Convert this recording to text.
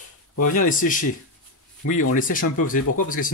On va venir les sécher. Oui, on les sèche un peu, vous savez pourquoi? Parce que sinon